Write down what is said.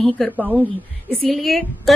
नहीं कर पाऊंगी। इसीलिए कल।